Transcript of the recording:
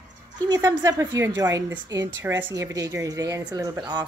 Give me a thumbs up if you're enjoying this interesting everyday journey today, and it's a little bit off.